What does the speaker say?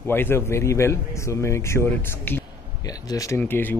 Visor very well, so make sure it's clean. Yeah, just in case you